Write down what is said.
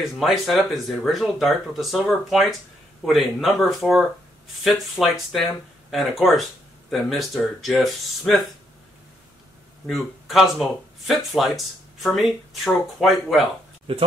My setup is the original dart with the silver points with a number 4 Fit Flight stem, and of course the Mr. Jeff Smith new Cosmo FitFlites for me throw quite well.